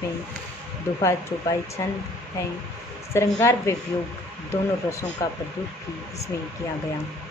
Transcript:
में दोहा चौपाई छंद है। श्रृंगार व वियोग दोनों रसों का प्रयोग भी इसमें किया गया।